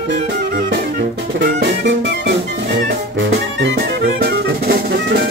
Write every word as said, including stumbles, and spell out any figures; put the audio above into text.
(no speech)